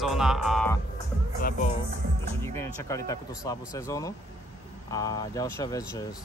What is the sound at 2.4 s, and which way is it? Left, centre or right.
Speech, centre.